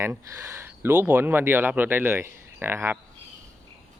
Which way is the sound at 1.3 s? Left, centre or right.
Right.